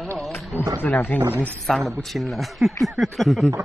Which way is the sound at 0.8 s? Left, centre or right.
Left.